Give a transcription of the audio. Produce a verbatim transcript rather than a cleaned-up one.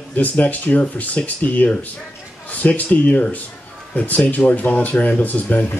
This next year for sixty years. sixty years that Saint George Volunteer Ambulance has been here.